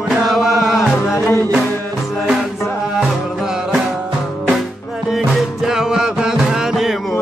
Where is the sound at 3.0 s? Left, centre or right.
Centre.